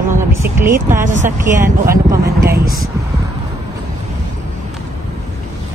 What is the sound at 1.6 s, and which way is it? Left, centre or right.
Speech, centre.